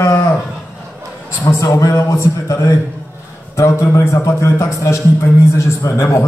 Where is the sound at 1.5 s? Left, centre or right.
Left.